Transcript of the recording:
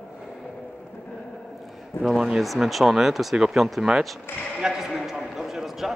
Roman jest zmęczony, to jest jego piąty mecz. Jaki zmęczony? Dobrze rozgrzany?